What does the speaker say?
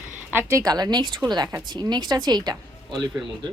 একটাই colour. Next খুলে দেখাচ্ছি। নেক্সট আছে এইটা। অলিভের মধ্যে।